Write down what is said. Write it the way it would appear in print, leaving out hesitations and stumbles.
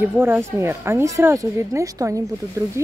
Его размер. Они сразу видны, что они будут другие.